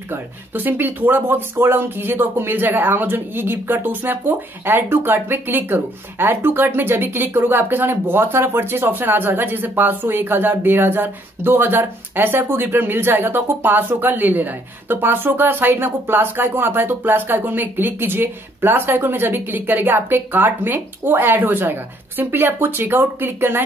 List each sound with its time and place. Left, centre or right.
0.1 s speech: right